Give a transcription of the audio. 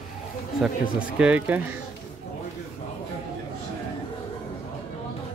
Eens even eens kijken.